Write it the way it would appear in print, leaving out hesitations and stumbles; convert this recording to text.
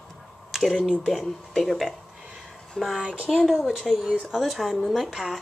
Get a new bin, bigger bin. My candle, which I use all the time, Moonlight Path.